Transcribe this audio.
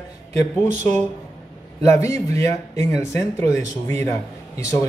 Que puso la Biblia en el centro de su vida y sobre